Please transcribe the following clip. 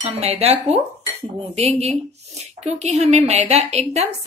हम मैदा को गूंदेंगे, क्योंकि हमें मैदा एकदम।